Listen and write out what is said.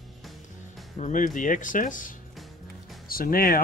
Remove the excess. So now